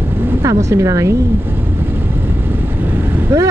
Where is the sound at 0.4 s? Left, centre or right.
Right.